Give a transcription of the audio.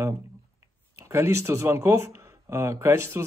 Количество звонков, качество.